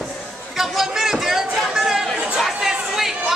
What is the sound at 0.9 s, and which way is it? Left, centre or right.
Chatter, centre.